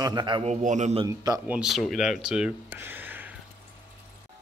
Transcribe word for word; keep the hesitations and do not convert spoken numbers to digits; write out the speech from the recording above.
On how I want them, and that one's sorted out too.